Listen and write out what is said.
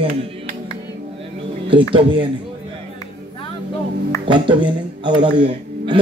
Viene. Cristo viene. ¿Cuántos vienen a adorar a Dios?